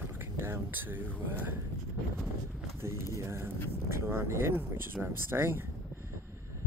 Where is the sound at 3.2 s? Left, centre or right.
Right.